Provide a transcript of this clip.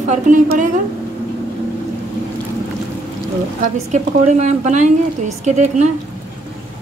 फ़र्क नहीं पड़ेगा। तो अब इसके पकौड़े में बनाएंगे तो इसके देखना।